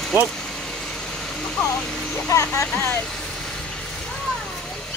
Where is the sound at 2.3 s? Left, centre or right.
Left.